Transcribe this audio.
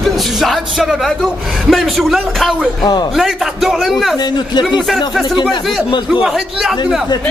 نشجع هاد الشباب هادو ما يمشيو لا للقهاوي لا يتعدوا على الناس. المتنفس الوزير الوحيد اللي عندنا.